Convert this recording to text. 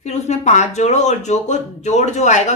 फिर उसमें 5 जोड़ो और जो को जोड़ जो आएगा।